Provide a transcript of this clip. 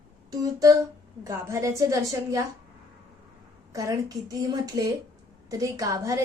तूर्त गाभाऱ्याचे दर्शन घ्या, कारण कितीही म्हटले तरी गाभाऱ्याचे.